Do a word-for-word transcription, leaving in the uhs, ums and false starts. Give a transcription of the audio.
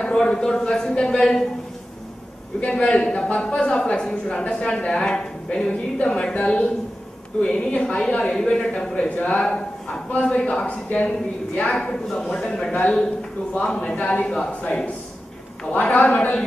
Electrode without flux you can weld. You can weld. The purpose of flux, you should understand that when you heat the metal to any high or elevated temperature, atmospheric oxygen will react to the molten metal to form metallic oxides. Now, whatever metal